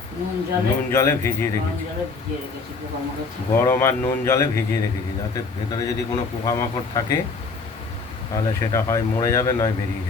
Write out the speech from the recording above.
নুন জলে। নুন জলে ভিজিয়ে রেখেছি। গরম জলে ভিজিয়ে রেখেছি পোকামাকড়। গরম আর নুন জলে ভিজিয়ে রেখেছি, যাতে ভেতরে যদি কোনো পোকামাকড় থাকে তাহলে সেটা হয় মরে যাবে, নয় বেরিয়ে যাবে।